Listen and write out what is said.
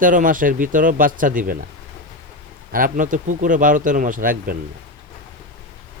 13 মাসের ভিতরেও বাচ্চা দিবে না। আর আপনার তো পুকুরে 12-13 মাস রাখবেন না।